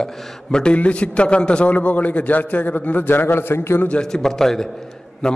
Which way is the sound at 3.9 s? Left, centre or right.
Centre.